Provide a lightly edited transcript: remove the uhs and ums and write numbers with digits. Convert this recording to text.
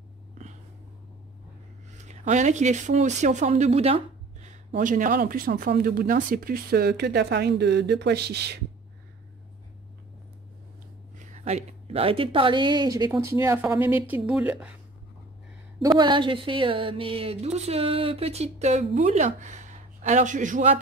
Alors, il y en a qui les font aussi en forme de boudin. En général, en plus, en forme de boudin, c'est plus que de la farine de pois chiche. Allez, je vais arrêter de parler, je vais continuer à former mes petites boules. Donc voilà, j'ai fait mes 12 petites boules. Alors, je vous rappelle.